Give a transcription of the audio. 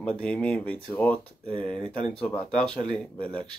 מדהימים ויצירות ניתן למצוא באתר שלי ולהקשיב.